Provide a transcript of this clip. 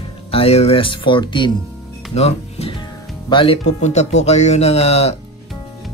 iOS 14, no? Bali, pupunta po kayo ng